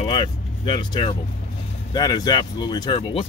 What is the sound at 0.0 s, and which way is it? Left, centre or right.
Vehicle, left.